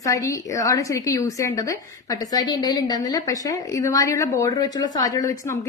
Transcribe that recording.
സാരി ആണ് ശരിക്കും യൂസ് ചെയ്യേണ്ടത്. പട്ടുസാരി എന്റെ കയ്യിൽ ഉണ്ടായിരുന്നില്ല. പക്ഷെ ഇതുമാതിരിയുള്ള ബോർഡർ വെച്ചുള്ള സാരികൾ വെച്ച് നമുക്ക്